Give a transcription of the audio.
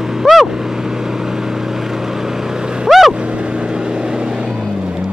Woo! Woo!